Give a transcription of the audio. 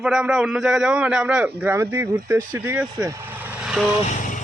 পরে আমরা অন্য জায়গায় যাবো, মানে আমরা গ্রামের দিকে ঘুরতে এসেছি, ঠিক আছে? তো।